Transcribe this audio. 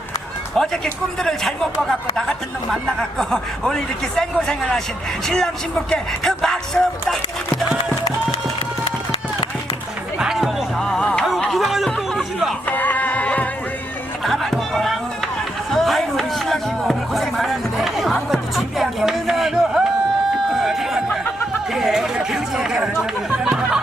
어저께 꿈들을 잘못 꿔갖고 나 같은 놈 만나갖고 오늘 이렇게 센 고생을 하신 신랑 신부께 큰 박수 부탁드립니다. 많이 먹어. 아유, 고생하셨어, 우리 신랑. 나만 먹어. 아이고, 우리 신랑 신부 오늘 고생 많았는데 아무것도 준비한 게 없네. 그래, 그래, 그래.